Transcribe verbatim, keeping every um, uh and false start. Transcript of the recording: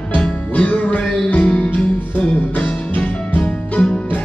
With a raging thirst.